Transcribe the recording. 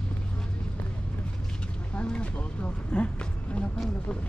Fai una foto. Eh? Fai una foto.